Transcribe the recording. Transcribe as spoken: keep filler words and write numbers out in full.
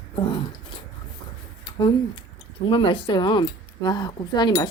음, 정말 맛있어요. 와, 고소하니 맛있.